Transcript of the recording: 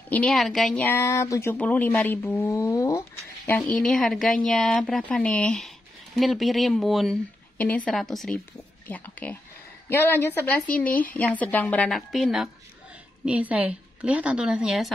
Ini harganya 75.000. Yang ini harganya berapa nih? Ini lebih rimbun. Ini 100.000. Ya, oke. Ya, lanjut sebelah sini yang sedang beranak pinak. Nih saya kelihatan tunasnya ya.